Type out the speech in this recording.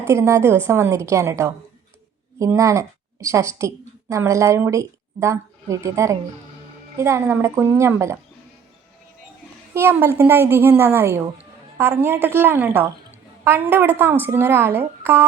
കാത്തിരുന്ന ആ ദിവസം വന്നിരിക്കുകയാണ് കേട്ടോ. ഇന്നാണ് ഷഷ്ടി. നമ്മളെല്ലാവരും കൂടി ഇതാ വീട്ടിൽ നിന്ന് ഇറങ്ങി. ഇതാണ് നമ്മുടെ കുഞ്ഞമ്പലം. ഈ അമ്പലത്തിന്റെ ഐതിഹ്യം എന്താണെന്നറിയോ? പറഞ്ഞു കേട്ടിട്ടുള്ളതാണ് കേട്ടോ. പണ്ട് ഇവിടെ താമസിച്ചിരുന്ന ഒരാൾ.